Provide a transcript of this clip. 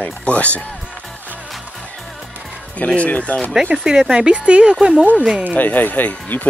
Ain't busting. Can they see that thing? They can see that thing. Be still. Quit moving. Hey, hey, hey. You put.